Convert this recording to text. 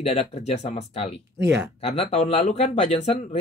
Tidak ada kerja sama sekali. Iya. Karena tahun lalu kan Pak Johnson.